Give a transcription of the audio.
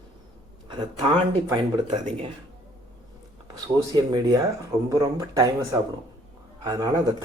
அதை தாண்டி பயன்படுத்தாதீங்க. அப்போ சோசியல் மீடியா ரொம்ப ரொம்ப டைமை சாப்பிடும். அதனால் அதை.